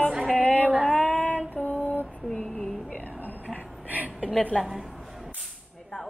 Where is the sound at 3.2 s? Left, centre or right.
Left.